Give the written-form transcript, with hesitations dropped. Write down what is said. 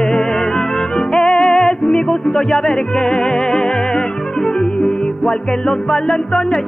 Es mi gusto ya ver que, igual que los valentones.